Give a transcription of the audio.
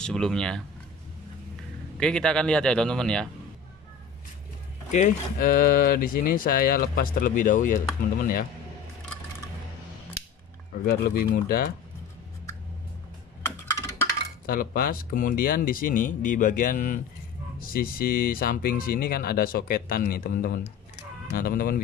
Sebelumnya. Oke, kita akan lihat ya teman-teman ya. Oke, di sini saya lepas terlebih dahulu ya teman-teman ya, agar lebih mudah. Kita lepas, kemudian di sini di bagian sisi samping sini kan ada soketan nih teman-teman. Nah, teman-teman.